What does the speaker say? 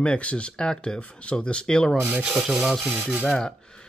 Mix is active, so this aileron mix, which allows me to do that.